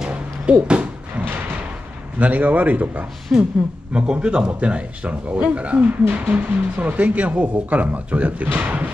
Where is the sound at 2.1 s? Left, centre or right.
Right.